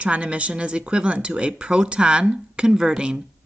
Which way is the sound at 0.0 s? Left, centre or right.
Right.